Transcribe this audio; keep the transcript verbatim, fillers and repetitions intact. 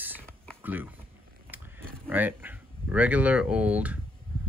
Glue, right? Regular old.